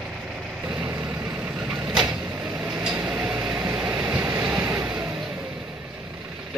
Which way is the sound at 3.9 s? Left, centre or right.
Right.